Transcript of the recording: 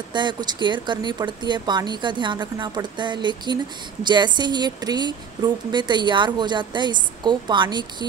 है, कुछ केयर करनी पड़ती है, पानी का ध्यान रखना पड़ता है, लेकिन जैसे ही ये ट्री रूप में तैयार हो जाता है इसको पानी की।